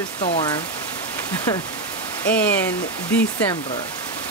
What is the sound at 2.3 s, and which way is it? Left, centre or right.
Speech, centre.